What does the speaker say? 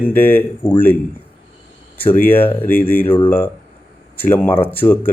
ഉള്ളിൽ ചെറിയ രീതിയിലുള്ള ചില മറച്ചു വെക്കൽ.